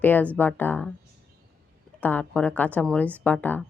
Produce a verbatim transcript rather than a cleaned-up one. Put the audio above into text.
পেঁয়াজ বাটা, তারপরে কাঁচামরিচ বাটা।